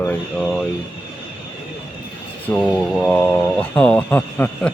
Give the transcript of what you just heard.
Oi. So.